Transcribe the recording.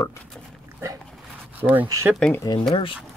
During shipping, and there's